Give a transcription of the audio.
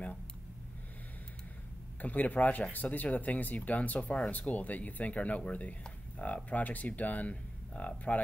Complete a project. So these are the things you've done so far in school that you think are noteworthy. Projects you've done, products.